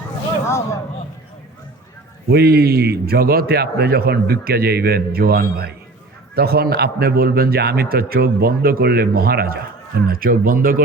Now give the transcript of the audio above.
ওই জগতে আপনি যখন ঢুকিয়া যাইবেন জোয়ান ভাই, তখন আপনি বলবেন যে আমি তো চোখ বন্ধ করলে মহারাজা, না চোখ বন্ধ।